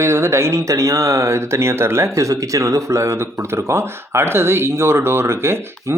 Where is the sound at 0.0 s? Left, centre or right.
Right.